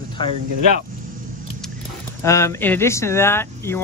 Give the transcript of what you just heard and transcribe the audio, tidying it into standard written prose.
The tire and get it out. In addition to that, you